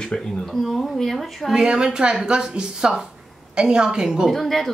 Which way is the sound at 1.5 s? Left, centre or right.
Centre.